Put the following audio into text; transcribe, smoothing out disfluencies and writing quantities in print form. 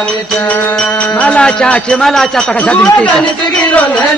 Malachache, malacha takashadimtika.